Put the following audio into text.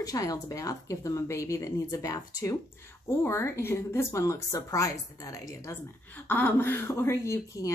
Child's bath, give them a baby that needs a bath too. Or this one looks surprised at that idea, doesn't it? Or you can.